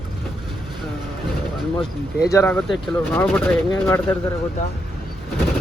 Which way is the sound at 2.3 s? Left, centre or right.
Centre.